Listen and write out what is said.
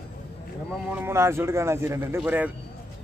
என்னமோ 3 3 6 சொல்லிருக்காங்க. சரி, 2 2 குறையாது.